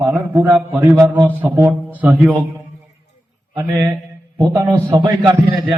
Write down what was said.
પાલનપુરા પરિવારનો સપોર્ટ, સહયોગ અને પોતાનો સમય કાઢીને જે.